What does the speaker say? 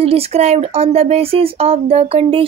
Described on the basis of the condition.